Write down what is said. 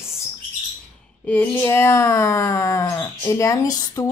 Ele é a mistura.